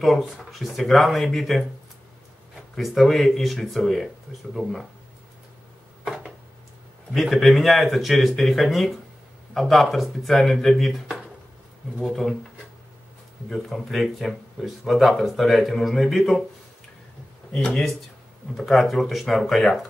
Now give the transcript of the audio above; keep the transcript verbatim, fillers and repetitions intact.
Торкс, шестигранные биты, крестовые и шлицевые. То есть удобно. Биты применяются через переходник, адаптер специальный для бит. Вот он идет в комплекте. То есть в адаптер вставляете нужную биту. И есть вот такая отверточная рукоятка.